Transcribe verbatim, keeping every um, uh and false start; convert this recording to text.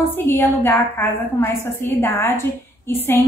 Conseguir alugar a casa com mais facilidade e sem